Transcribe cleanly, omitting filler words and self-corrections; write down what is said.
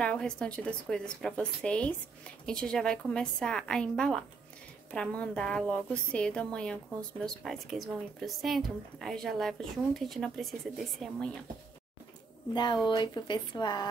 O restante das coisas pra vocês. A gente já vai começar a embalar pra mandar logo cedo amanhã com os meus pais, que eles vão ir pro centro. Aí já leva junto, a gente não precisa descer amanhã. Dá oi pro pessoal.